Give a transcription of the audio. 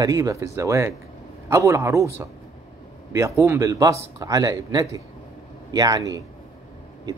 غريبة في الزواج، أبو العروسة بيقوم بالبصق على ابنته، يعني.